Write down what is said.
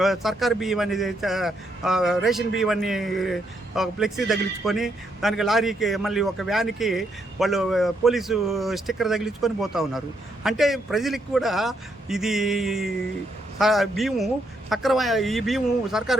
సర్కారు బియ్యం అనేది రేషన్ బియ్యం అన్ని ఫ్లెక్సీ తగిలించుకొని దానికి లారీకి మళ్ళీ ఒక వ్యాన్కి వాళ్ళు పోలీసు స్టిక్కర్ తగిలించుకొని పోతూ ఉన్నారు. అంటే ప్రజలకి కూడా ఇది బియ్యము సక్రమ ఈ బియ్యము సర్కారు.